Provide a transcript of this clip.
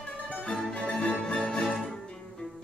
(no speech)